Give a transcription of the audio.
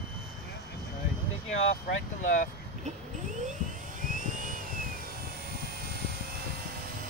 All right, taking off right to left.